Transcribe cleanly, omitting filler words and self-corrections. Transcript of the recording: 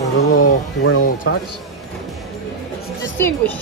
You're wearing a little tux? It's distinguished.